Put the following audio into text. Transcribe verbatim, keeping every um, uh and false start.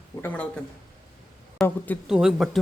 ಊಟ ಮಾಡಾಕತ್ತಂತ ಕೂತಿತ್ತು ಹೋಗಿ ಬಟ್ಟೆ.